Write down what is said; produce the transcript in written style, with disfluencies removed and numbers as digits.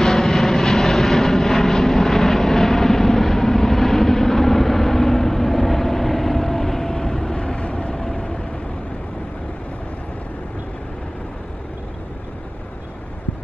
(no speech)